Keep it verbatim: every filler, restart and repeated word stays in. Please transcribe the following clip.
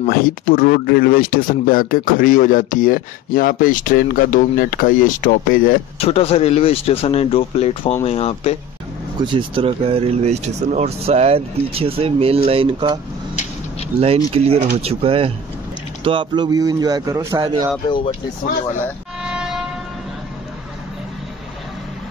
Mahidpur road railway station पे आके खड़ी हो जाती है। यहाँ पे इस ट्रेन का दो मिनट का ये स्टॉपेज है। छोटा सा रेलवे स्टेशन है, दो प्लेटफॉर्म है यहाँ पे। कुछ इस तरह का है रेलवे स्टेशन। और शायद पीछे से मेन लाइन का लाइन क्लियर हो चुका है। तो आप लोग व्यू एंजॉय करो। शायद यहाँ पे ओवरटेक होने वाला है।